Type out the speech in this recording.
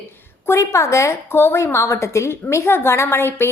குறிப்பாக கோவை மாவட்டத்தில் மிக கனமழை.